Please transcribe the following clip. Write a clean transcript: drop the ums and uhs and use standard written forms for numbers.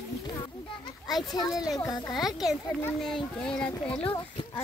Այցելել ենք ագարակ կենդանիներին կերակրելու։